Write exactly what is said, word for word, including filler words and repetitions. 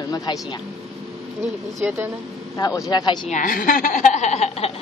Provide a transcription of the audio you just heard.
有没有开心啊？你你觉得呢？那我觉得开心啊。